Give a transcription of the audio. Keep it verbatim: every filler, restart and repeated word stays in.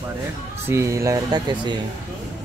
Pareja. Sí, la verdad que sí.